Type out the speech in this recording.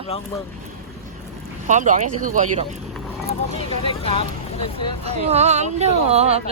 ลองเบิ่ง หอมดอกยังสิคือกว่าอยู่ดอก หอมดอก